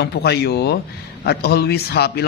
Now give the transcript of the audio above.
Po kayo at always happy.